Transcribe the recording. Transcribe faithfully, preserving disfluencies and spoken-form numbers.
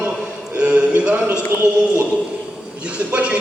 е, мінеральну столову воду. Я не бачу.